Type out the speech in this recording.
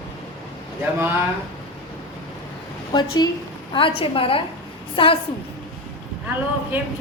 મજામાં. પછી આ છે મારા સાસુ. હાલો, કેમ?